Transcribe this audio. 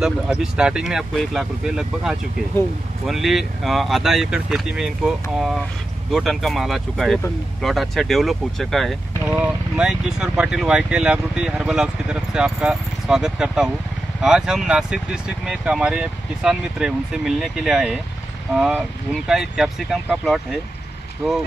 मतलब अभी स्टार्टिंग में आपको 1 लाख रुपए लगभग आ चुके हैं। हो। ओनली आधा एकड़ खेती में इनको 2 टन का माल आ चुका है। 2 टन। प्लॉट अच्छा डेवलप हो चुका है। मैं किशोर Patil, YK laboratory herbal house की तरफ से आपका स्वागत करता हूँ। आज हम नासिक डिस्ट्रिक्ट में एक हमारे किसान मित्र हैं, उनसे मिलने के लिए आए हैं। उनका एक कैप्सिकम का प्लॉट है, तो।